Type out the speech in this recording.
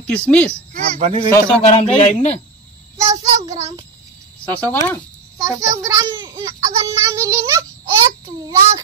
किशमिश। हाँ, बनी रही। 100-100 ग्राम ले आइब ने। 100-100 ग्राम। 100-100 ग्राम? 100-100 ग्राम अगर ना मिली ना, 1 लाख।